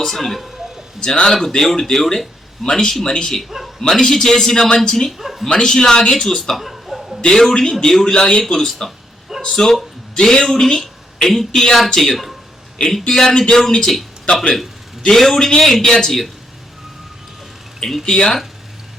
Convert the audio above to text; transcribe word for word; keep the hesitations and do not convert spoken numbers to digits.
అవసరం లేదు. జనాలకు దేవుడు దేవుడే, మనిషి మనిషే. మనిషి చేసిన మంచిని మనిషిలాగే చూస్తాం, దేవుడిని దేవుడిలాగే కొలుస్తాం. సో దేవుడిని ఎన్టీఆర్ చేయొద్దు, ఎన్టీఆర్ని దేవుడిని చెయ్యి, తప్పలేదు. దేవుడినే ఎన్టీఆర్ చేయొద్దు. ఎన్టీఆర్.